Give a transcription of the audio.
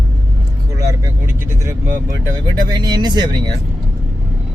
கூலார் போய் குடிச்சிட்டு திரும்ப வீட்டை போய் நீ என்ன செய்ய போறீங்க?